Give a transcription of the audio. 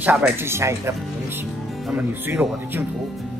下边之前也在补东西。那么你随着我的镜头。